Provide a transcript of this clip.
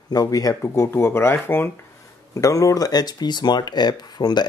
Now we have to go to our iPhone, download the HP Smart app from the